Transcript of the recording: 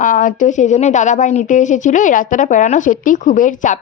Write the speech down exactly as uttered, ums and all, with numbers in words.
তো সেই জন্যই দাদাভাই নিতে এসেছিলো। এই রাস্তাটা পেরানো সত্যিই খুবই চাপ।